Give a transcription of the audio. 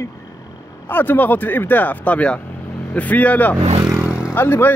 أنتم اخوتي الإبداع في الطبيعة، الفياله اللي بغى.